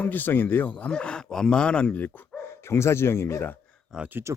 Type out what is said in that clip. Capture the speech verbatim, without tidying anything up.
평지성인데요. 완만, 완만한 경사지형입니다. 아, 뒤쪽.